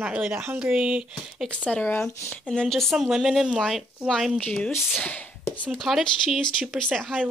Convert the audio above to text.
Not really that hungry, etc. And then just some lemon and lime juice, some cottage cheese, 2% high.